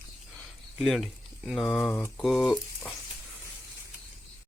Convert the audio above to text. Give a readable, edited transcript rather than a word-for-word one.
ಇಲ್ಲಿ ನೋಡಿ, ನಾಲ್ಕು.